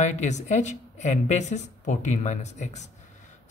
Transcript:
Height is h and base is 14 minus x.